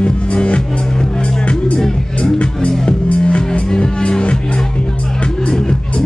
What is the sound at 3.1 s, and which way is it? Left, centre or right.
Music, left.